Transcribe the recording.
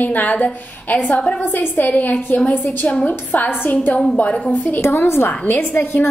Nem nada, é só pra vocês terem aqui, é uma receitinha muito fácil, então bora conferir. Então vamos lá, nesse daqui nós